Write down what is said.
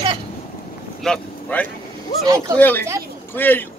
Nothing, right? So clearly,